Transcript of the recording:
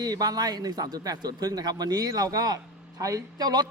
ที่บ้านไร่ 1308 สวนผึ้งนะครับ วันนี้เราก็ใช้เจ้ารถ